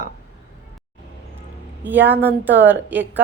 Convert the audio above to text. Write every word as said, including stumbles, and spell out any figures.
यानंतर एका.